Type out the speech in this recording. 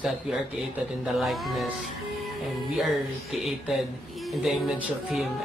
That we are created in the likeness and we are created in the image of Him.